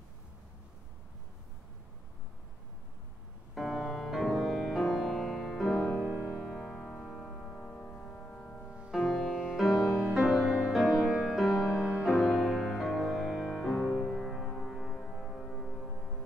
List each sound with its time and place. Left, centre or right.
3.5 s music: centre
6.5 s music: centre
8.9 s music: centre